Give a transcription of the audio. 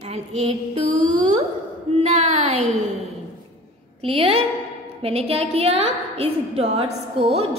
And 8 2 9। Clear? मैंने क्या किया, इस डॉट्स को।